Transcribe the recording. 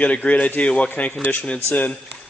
Get a great idea what kind of condition it's in.